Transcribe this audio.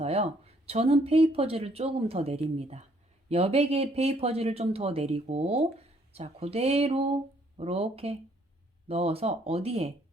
저는 페이퍼지를 조금 더 내립니다. 여백의 페이퍼지를 좀 더 내리고, 자, 그대로 이렇게 넣어서 어디에?